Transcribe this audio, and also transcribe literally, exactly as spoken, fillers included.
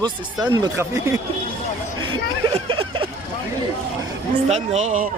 بص استنى ما تخافيش. استنى اهو.